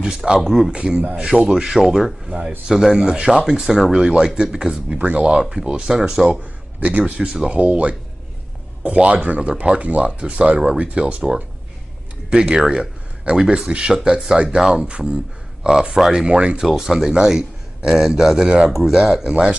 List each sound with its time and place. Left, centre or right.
0.0 s a man's voice: centre
0.4 s speech: centre
0.7 s a man's voice: centre
4.9 s a man's voice: right
5.4 s a man's voice: centre
6.8 s a man's voice: right
16.6 s a man's voice: centre